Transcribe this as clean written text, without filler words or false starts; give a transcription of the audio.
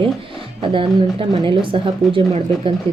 ಅದಾದ ನಂತರ ಮನೇಲೂ ಸಹ ಪೂಜೆ ಮಾಡಬೇಕಂತಿತ್ತು.